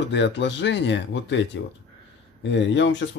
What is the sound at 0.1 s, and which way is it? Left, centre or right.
Speech, left.